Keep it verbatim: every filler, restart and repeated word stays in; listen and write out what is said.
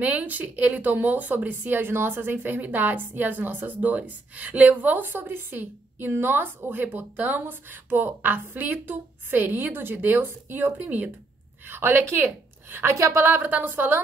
Ele tomou sobre si as nossas enfermidades e as nossas dores. Levou sobre si, e nós o reputamos por aflito, ferido de Deus e oprimido. Olha aqui, aqui a palavra está nos falando.